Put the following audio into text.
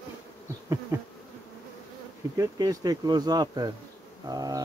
Și cred că este eclozată.